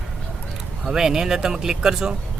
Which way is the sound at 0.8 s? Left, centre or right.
Centre.